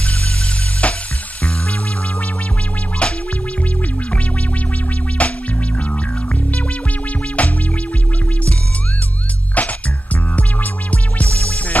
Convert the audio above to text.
Can't.